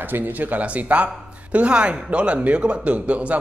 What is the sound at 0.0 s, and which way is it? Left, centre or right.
Speech, right.